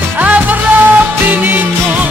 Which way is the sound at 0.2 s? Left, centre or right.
Right.